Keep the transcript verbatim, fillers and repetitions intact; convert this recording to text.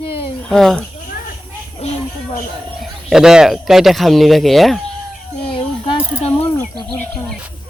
হ্যাঁ, এটা কাইটা খামনি বাকি। হ্যাঁ। গাছ মরলো।